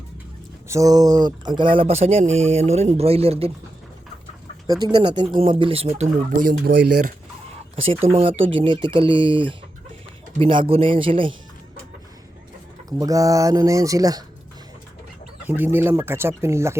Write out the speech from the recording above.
So, ang kalalabasan niyan, eh, ano rin, broiler din. Pero tignan natin kung mabilis matumubo yung broiler. Kasi itong mga to, genetically binago na yan sila eh. Kumbaga, ano na yan sila. Hindi nila makachap yung laki.